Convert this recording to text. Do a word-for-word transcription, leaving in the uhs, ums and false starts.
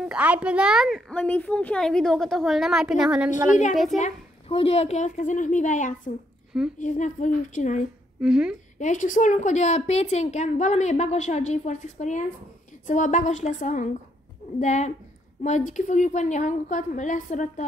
iPad-en, majd még fogunk csinálni videókat, ahol nem iPad-en, hanem valami És írjátok pé cén. Le, hogy ö, következőnek mivel játszunk. Hm. És ezt meg fogjuk csinálni. Uh-huh. Ja, és csak szólunk, hogy a pé cénken valami bugos a GeForce Experience, szóval bugos lesz a hang. De majd ki fogjuk venni a hangokat, lesz alatta.